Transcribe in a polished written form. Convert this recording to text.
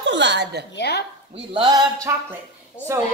Chocolate. Yep. We love chocolate. So.